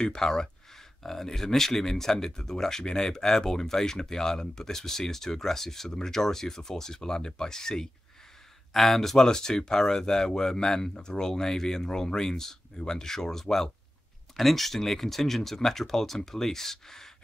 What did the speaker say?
2 Para. And it had initially been intended that there would actually be an airborne invasion of the island, but this was seen as too aggressive, so the majority of the forces were landed by sea. And as well as 2 Para, there were men of the Royal Navy and the Royal Marines who went ashore as well. And interestingly, a contingent of Metropolitan Police.